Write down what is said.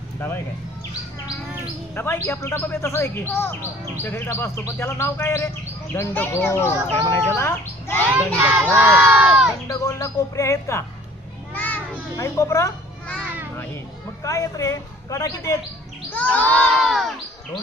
डबा आहे काय? डबा आहे की आपला डबा बी तसा आहे की तुमच्या घरी डबा असतो, पण त्याला नाव काय आहे रे? दंडगोल. काय म्हणायचं त्याला? दंडगोल. दंडगोलला कोपरे आहेत का? नाही कोपरा नाही. मग काय येत रे? कडा किती आहेत? दोन.